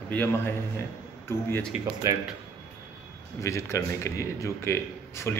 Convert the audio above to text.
अभी हम आए हैं 2 BHK का फ्लैट विजिट करने के लिए, जो कि फुली।